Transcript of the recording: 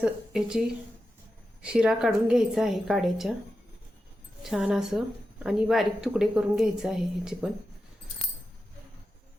याची शिरा काढून घ्यायचा आहे काड्याच्या छान असं, आणि बारीक तुकडे करून घ्यायचं आहे ह्याचे पण.